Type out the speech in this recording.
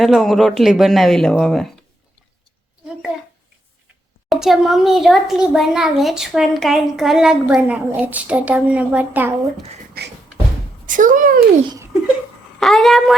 ચલો, હું રોટલી બનાવી લઉં હવે. અચ્છા, મમ્મી રોટલી બનાવે છે, પણ કંઈક અલગ બનાવે છે, તો તમને બતાવું. શું મમ્મી? આરામ.